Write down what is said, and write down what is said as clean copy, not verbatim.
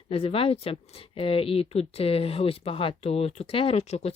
Називаються. І тут ось багато цукерочок.